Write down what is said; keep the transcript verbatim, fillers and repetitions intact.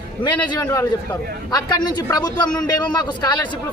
Management వాళ్ళు చెప్తారు. అక్కడి నుంచి ప్రభుత్వం నుండి ఏమో మాకు స్కాలర్షిప్లు.